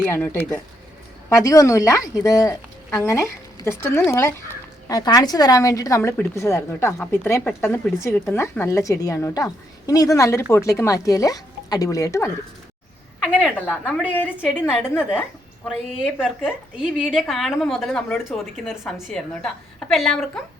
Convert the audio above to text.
ആണ് കേട്ടോ ഇത്. അപ്പം അധികമൊന്നുമില്ല, ഇത് അങ്ങനെ ജസ്റ്റ് ഒന്ന് നിങ്ങളെ കാണിച്ചു തരാൻ വേണ്ടിയിട്ട് നമ്മൾ പിടിപ്പിച്ചതായിരുന്നു കേട്ടോ. അപ്പോൾ ഇത്രയും പെട്ടെന്ന് പിടിച്ച് കിട്ടുന്ന നല്ല ചെടിയാണ് കേട്ടോ. ഇനി ഇത് നല്ലൊരു പോട്ടിലേക്ക് മാറ്റിയാൽ അടിപൊളിയായിട്ട് വളരും. അങ്ങനെയുണ്ടല്ലോ നമ്മുടെ ഈ ഒരു ചെടി നടുന്നത് കുറേ പേർക്ക് ഈ വീഡിയോ കാണുമ്പോൾ മുതൽ നമ്മളോട് ചോദിക്കുന്ന ഒരു സംശയമായിരുന്നു കേട്ടോ. അപ്പോൾ എല്ലാവർക്കും